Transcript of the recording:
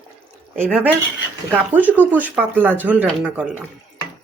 এইভাবে গাপুস গুপুস পাতলা ঝোল রান্না করলাম।